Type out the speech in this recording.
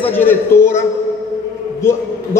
Diretora do